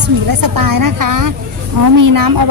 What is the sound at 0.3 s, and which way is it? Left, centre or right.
Speech, right.